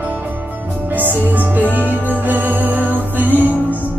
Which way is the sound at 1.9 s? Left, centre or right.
Right.